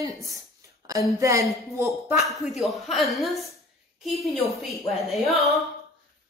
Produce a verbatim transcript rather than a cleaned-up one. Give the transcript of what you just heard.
And then walk back with your hands, keeping your feet where they are,